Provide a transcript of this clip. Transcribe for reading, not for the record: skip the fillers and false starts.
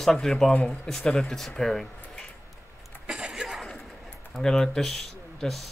Sunk to the bottom instead of disappearing. I'm gonna let this.